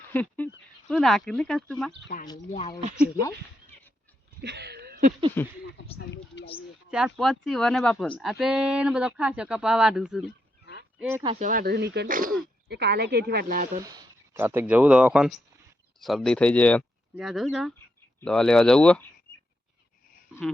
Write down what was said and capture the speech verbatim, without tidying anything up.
હું નાખ્યું ને કસ્તુમાં? ચાર પાંચ સી વને બાપન આપે ને બધો ખાસો કપા વાઢું છું, એ ખાસો વાઢું નીકળ. એ કાલે કેથી વાટલા હતો. કાર્તિક, જવું દવાખાન? શરદી થઈ જાય. જા દઉં જા. દવા લેવા જવું?